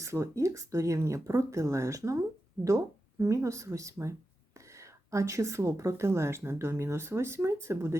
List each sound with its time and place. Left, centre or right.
0.0 s a woman's voice: right